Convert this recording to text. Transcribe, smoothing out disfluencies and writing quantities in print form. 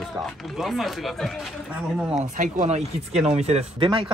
ですか？バンバンしてください。もう最高の行きつけのお店です。出前。